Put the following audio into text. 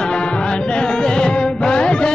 मानस। भज।